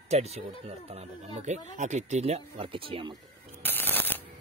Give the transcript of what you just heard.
അടിച്ച് കൊടുത്ത് നിർത്തണം. അപ്പോൾ നമുക്ക് ആ ക്ലിറ്റിന്റെ വർക്ക് ചെയ്യാം നമുക്ക്.